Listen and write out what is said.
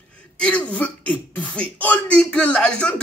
Il veut étouffer. On dit que l'argent